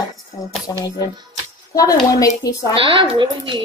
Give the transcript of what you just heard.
Like this color for some reason. I've been wanting to make peach slime. I really need.